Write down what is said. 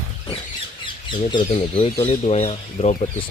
તો મિત્રો, તમે જોઈ તો લીધું અહીંયા દ્રૌપદી.